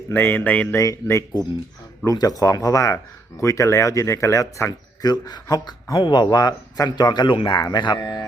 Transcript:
ในกลุ่มลุงเจ้าของเพราะว่าคุยกันแล้วยืนยันกันแล้วสั่งคือเขาบอกว่าสั่งจองกันล่วงหน้าไหมครับ